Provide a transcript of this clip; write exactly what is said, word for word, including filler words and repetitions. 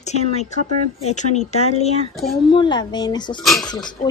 Tan Light Copper, hecho en Italia. ¿Cómo la ven esos precios?